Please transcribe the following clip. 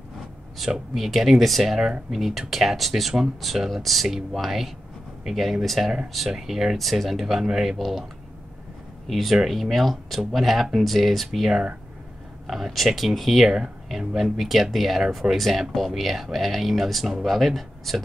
So we are getting this error. We need to catch this one. So let's see why we're getting this error. So here it says undefined variable user email. So what happens is we are checking here, and when we get the error, for example, we have an email is not valid. So